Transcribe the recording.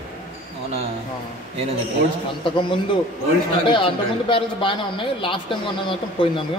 అవునా? అంతకుముందు అంటే అంతకుముందు బ్యారెల్స్ బాగానే ఉన్నాయి, లాస్ట్ టైం కొన్నది మాత్రం పోయింది. అందుకని.